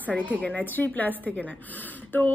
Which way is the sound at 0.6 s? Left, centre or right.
Left.